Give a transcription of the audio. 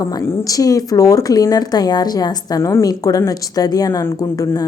మంచి floor cleaner తయారు చేస్తాను, మీకు కూడా నచ్చుతుంది అని అనుకుంటున్నాను.